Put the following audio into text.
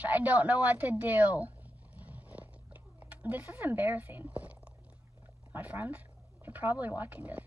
I don't know what to do. This is embarrassing. My friends, you're probably watching this.